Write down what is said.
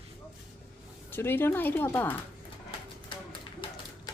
주루 일어나, 이리 와봐.